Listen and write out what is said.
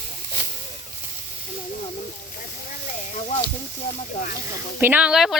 อันนั้นว่ามัน หากว่าถึงเสียมันก็บ่ พี่น้องเอ้ย